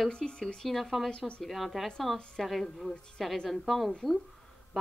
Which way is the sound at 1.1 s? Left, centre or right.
Centre.